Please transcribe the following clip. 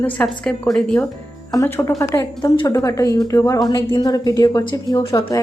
Subscribe করে দিও। আমরা ছোটোখাটো, একদম ছোটোখাটো ইউটিউবার, অনেক দিন ধরে ভিডিও করছি, ভিউ শত।